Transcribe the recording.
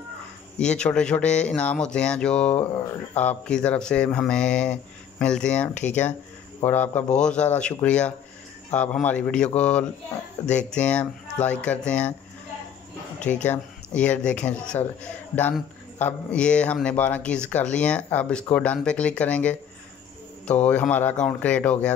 ये छोटे छोटे इनाम होते हैं जो आपकी तरफ से हमें मिलते हैं, ठीक है। और आपका बहुत ज़्यादा शुक्रिया, आप हमारी वीडियो को देखते हैं, लाइक करते हैं, ठीक है। ये देखें सर, डन। अब ये हमने 12 कीज़ कर ली हैं। अब इसको डन पे क्लिक करेंगे तो हमारा अकाउंट क्रिएट हो गया।